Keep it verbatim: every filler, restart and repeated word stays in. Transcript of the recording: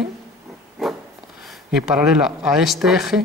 Y paralela a este eje.